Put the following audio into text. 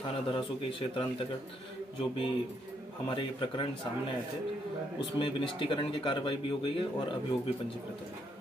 थाना धरासू के क्षेत्र अंतर्गत जो भी हमारे ये प्रकरण सामने आए थे उसमें विनिष्टीकरण की कार्रवाई भी हो गई है और अभियोग भी पंजीकृत है।